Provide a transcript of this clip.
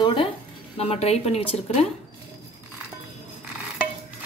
அதோட நம்ம ட்ரை பண்ணி வச்சுருக்கிற.